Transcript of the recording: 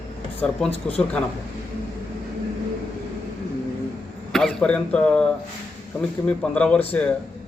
सरपंच कुसूर खानापूर. आजपर्यंत कमीत कमी 15 वर्षे.